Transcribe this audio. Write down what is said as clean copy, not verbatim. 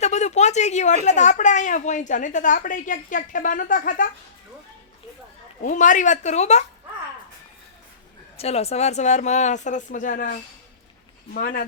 તો બધું પહોંચી ગયું એટલે તો આપણે અહીંયા પહોંચ્યા, નહીં તો આપણે ક્યાંક ક્યાંક ઠેબા નતા ખાતા. હું મારી વાત કરું હો બા. ચલો, સવાર સવારમાં સરસ મજાના માના.